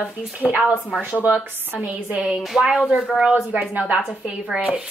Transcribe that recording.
These Kate Alice Marshall books, amazing. Wilder Girls, you guys know that's a favorite.